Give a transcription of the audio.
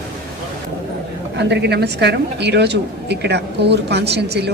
అందరికీ నమస్కారం. ఈరోజు ఇక్కడ కోవూరు కాన్స్టిట్యున్సీలో